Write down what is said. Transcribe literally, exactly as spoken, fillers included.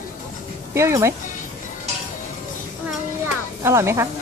เปรี้ยวอยู่ไหม ไม่หรอก อร่อยไหมคะ?